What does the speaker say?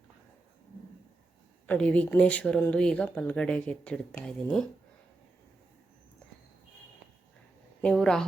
ನೋಡಿ, ವಿಘ್ನೇಶ್ವರಂದು ಈಗ ಬಲಗಡೆಗೆ ಎತ್ತಿಡ್ತಾ ಇದ್ದೀನಿ. ನೀವು ರಾಹು.